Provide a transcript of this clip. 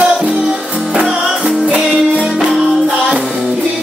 Again, come in my life. He